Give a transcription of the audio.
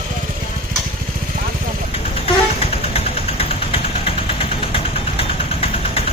(no speech)